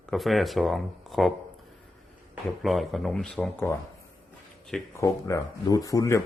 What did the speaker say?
กาแฟสอง ครบเรียบร้อย ขนมสองก้อน เช็คครบแล้ว ดูดฝุ่นเรียบ